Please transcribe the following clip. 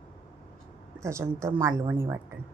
त्याच्यानंतर मालवणी वाटण.